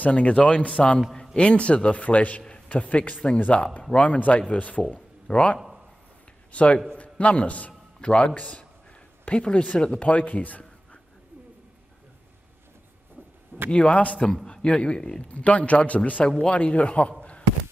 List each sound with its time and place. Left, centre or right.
0.0 s a man's voice: left
13.7 s a man's voice: left
15.2 s a man's voice: left
17.2 s a sound: left